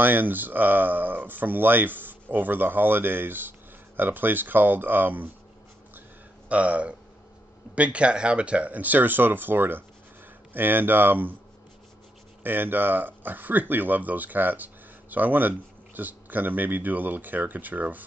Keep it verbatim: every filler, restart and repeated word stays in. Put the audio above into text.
Lions uh, from life over the holidays at a place called um, uh, Big Cat Habitat in Sarasota, Florida. And, um, and uh, I really love those cats. So I wanna just kind of maybe do a little caricature of